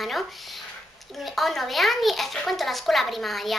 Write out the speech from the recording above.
Ho 9 anni e frequento la scuola primaria.